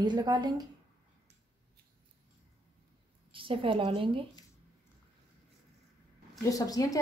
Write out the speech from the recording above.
लगा लेंगे, इसे फैला लेंगे। जो सब्जियां।